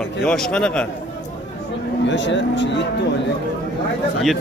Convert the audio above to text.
Yoshi qanaqa? Yoshi o'sha 7 oylik.